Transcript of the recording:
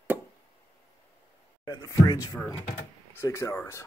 In the fridge for 6 hours.